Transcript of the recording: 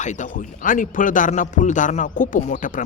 फायदा होईल आणि फळधारणा, फुलधारणा खूप मोठ्या प्रमाणात.